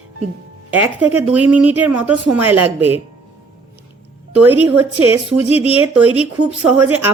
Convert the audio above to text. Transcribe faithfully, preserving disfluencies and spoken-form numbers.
এক থেকে দুই মিনিটের মতো সময় লাগবে। তৈরি হচ্ছে সুজি দিয়ে তৈরি খুব সহজে।